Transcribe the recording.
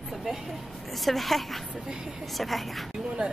Cerveja. Cerveja. You want to?